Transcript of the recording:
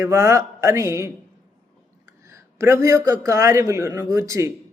అని ప్రభు యొక్క కార్యములను గూర్చి.